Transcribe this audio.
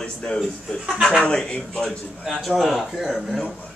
nose, but Charlie ain't budging. Charlie don't care, man.